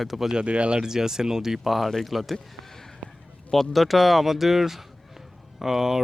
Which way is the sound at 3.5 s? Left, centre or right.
Centre.